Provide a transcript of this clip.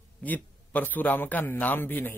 ये परशुराम का नाम भी नहीं।